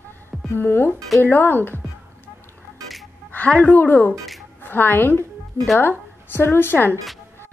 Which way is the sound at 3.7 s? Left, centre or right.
Left.